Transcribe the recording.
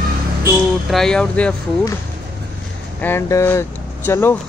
to try out their food. And चलो।